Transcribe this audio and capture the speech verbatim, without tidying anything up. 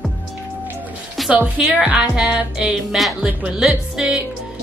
So here I have a matte liquid lipstick.